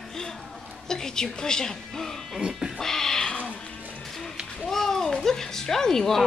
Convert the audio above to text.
Look at you push up. Wow. Whoa, look how strong you are.